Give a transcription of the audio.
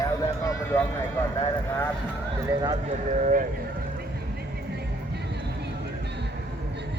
แล้วแวะเข้ามาหลวงหน่อยก่อนได้นะครับเชิญเลยครับเชิญเลย